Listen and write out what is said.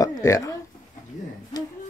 Yeah.